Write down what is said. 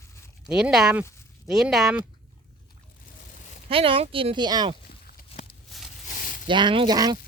ลิ้นดำลิ้นดำ ให้น้องกินสิเอา ยังยัง